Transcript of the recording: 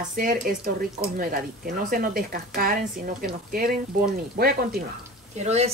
Hacer estos ricos nuegaditos, que no se nos descascaren, sino que nos queden bonitos. Voy a continuar. Quiero